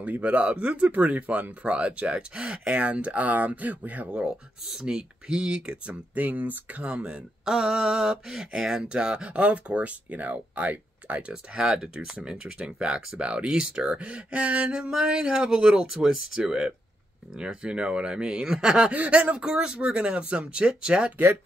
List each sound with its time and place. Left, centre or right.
0.0 s speech: right
4.6 s speech: centre
6.1 s speech: right
7.4 s speech: centre